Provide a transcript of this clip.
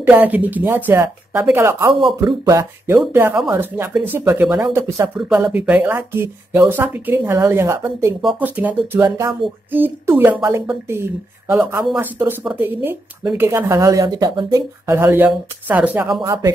Udah gini-gini aja. Tapi kalau kamu mau berubah, ya udah, kamu harus punya prinsip bagaimana untuk bisa berubah lebih baik lagi. Gak usah pikirin hal-hal yang gak penting, fokus dengan tujuan kamu. Itu yang paling penting. Kalau kamu masih terus seperti ini, memikirkan hal-hal yang tidak penting, hal-hal yang seharusnya kamu abaikan.